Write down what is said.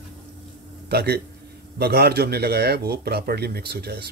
ताकि बघार जो हमने लगाया है वो प्रॉपरली मिक्स हो जाए।